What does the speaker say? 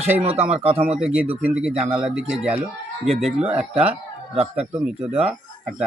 সেই মতো আমার কথা মতো গিয়ে দক্ষিণ দিকে জানালার দিকে গেল, গিয়ে দেখলো একটা রক্তাক্ত মৃতদেহ একটা।